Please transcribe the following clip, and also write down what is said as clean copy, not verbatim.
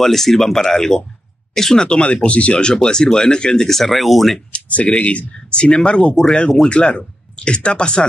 Le sirvan para algo. Es una toma de posición. Yo puedo decir, bueno, es gente que se reúne, se cree que... Sin embargo, ocurre algo muy claro. Está pasando.